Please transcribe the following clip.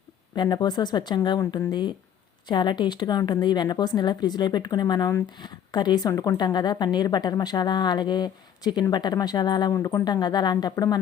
వెన్నపూస స్వచ్ఛంగా ఉంటుంది, చాలా టేస్ట్గా ఉంటుంది. ఈ వెన్నపూసని ఇలా ఫ్రిడ్జ్లో పెట్టుకుని మనం కర్రీస్ వండుకుంటాం కదా, పన్నీర్ బటర్ మసాలా అలాగే చికెన్ బటర్ మసాలా అలా వండుకుంటాం కదా. అలాంటప్పుడు మనం.